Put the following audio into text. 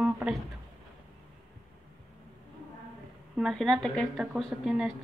Presto. Imagínate que esta cosa tiene esto.